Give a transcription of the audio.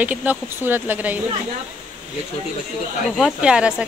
कितना खूबसूरत लग रहा है ये, ये छोटी बच्ची का बहुत प्यारा सा।